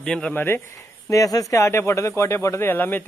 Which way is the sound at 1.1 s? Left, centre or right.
Left.